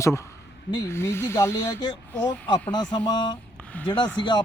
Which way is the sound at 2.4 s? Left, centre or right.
Left.